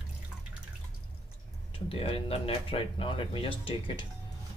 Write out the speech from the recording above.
So they are in the net right now. Let me just take it.